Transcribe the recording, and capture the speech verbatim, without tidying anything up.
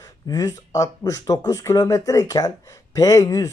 yüz altmış dokuz kilometre iken P yüz.